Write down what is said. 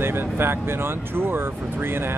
They've in fact been on tour for 3.5.